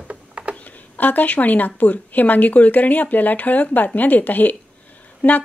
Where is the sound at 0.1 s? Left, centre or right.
Right.